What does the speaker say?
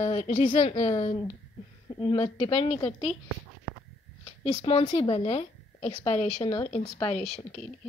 Reason depend नहीं करती, responsible है एक्सपायरेशन और इंस्पायरेशन के लिए।